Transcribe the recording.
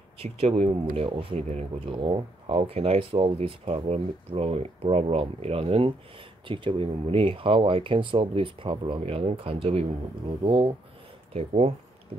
직접 의문문의 어순이 되는 거죠. How can I solve this problem 이라는 직접 의문문이 How I can solve this problem 이라는 간접 의문문으로도 되고, 그